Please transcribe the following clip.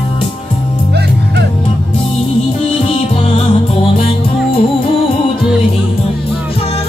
一把过兰鼓队。